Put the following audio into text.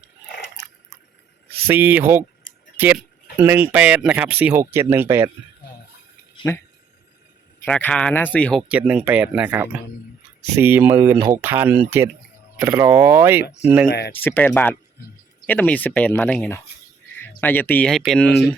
46718 นะครับ 46718 นะ ราคานะ 46718 นะครับ 46,718 บาท เอ๊ะ จะมี 18 มาได้ไงเนาะ น่าจะตีให้เป็น